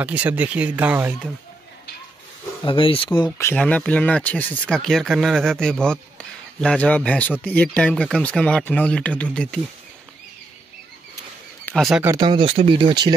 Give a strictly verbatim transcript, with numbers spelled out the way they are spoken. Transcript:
बाकी सब देखिए गांव है एकदम। अगर इसको खिलाना पिलाना अच्छे से इसका केयर करना रहता तो ये बहुत लाजवाब भैंस होती। एक टाइम का कम से कम आठ नौ लीटर दूध देती। आशा करता हूँ दोस्तों वीडियो अच्छी लगी।